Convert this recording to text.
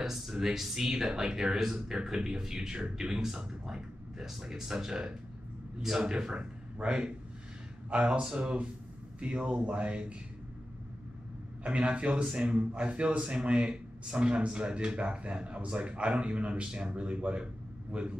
Do they see that like there could be a future doing something like this? Like it's so different. Right. I also feel like, I mean, I feel the same way sometimes as I did back then. I was like, I don't even understand really what it would